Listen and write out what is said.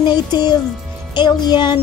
Native, alien.